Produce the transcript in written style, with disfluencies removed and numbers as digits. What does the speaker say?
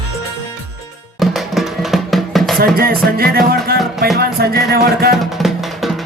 संजय देवडकर, पैलवान संजय देवडकर.